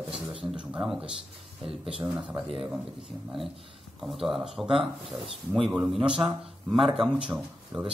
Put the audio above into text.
Pese 201 gramo, que es el peso de una zapatilla de competición, ¿vale? Como todas las Hoka, pues ya veis, muy voluminosa, marca mucho lo que es.